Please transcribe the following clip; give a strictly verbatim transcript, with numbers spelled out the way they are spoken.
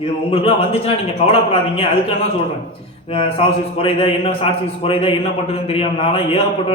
இது உங்களுக்குலாம் வந்துச்சுன்னா நீங்கள் கவலைப்படாதீங்க, அதுக்காக தான் சொல்கிறேன். சார்ஜஸ் குறையுதா என்ன, சார்ஜஸ் குறையுதா என்ன பண்ணுறதுன்னு தெரியாமல் நான்லாம் ஏகப்பட்ட.